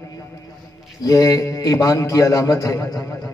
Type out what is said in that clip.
ये ईमान की अलामत है।